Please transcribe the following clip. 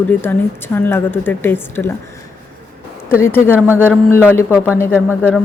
आणि छान लागत होते टेस्टला. तर इथे गरमागरम लॉलीपॉप आणि गरमागरम.